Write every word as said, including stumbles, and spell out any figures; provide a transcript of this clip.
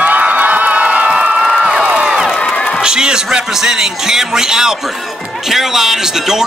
She is representing Camry Albert. Caroline is the daughter.